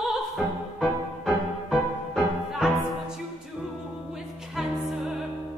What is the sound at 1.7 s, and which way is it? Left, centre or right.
Music, centre.